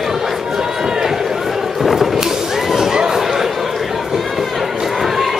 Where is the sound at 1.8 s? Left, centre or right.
Centre.